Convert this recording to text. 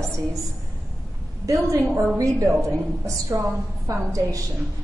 Building or rebuilding a strong foundation.